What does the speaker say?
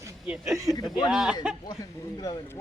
இங்கிட்டு போ நீ. போ, விழுந்துடாத.